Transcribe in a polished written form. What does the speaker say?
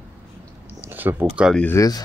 Să focalizez.